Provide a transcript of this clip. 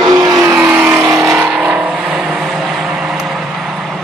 (no speech)